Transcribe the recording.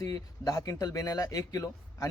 10 quintal बेण्याला 1 kilo. आणि